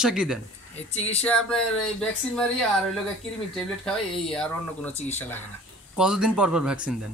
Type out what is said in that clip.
কি দেন? এই চিকিৎসা আপনার এই ভ্যাকসিন মারি আর ওই লোক কৃমি ট্যাবলেট খাওয়াই, এই আর অন্য কোনো চিকিৎসা লাগে না। কতদিন পর পর ভ্যাকসিন দেন?